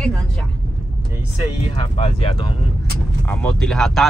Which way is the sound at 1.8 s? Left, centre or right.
Centre.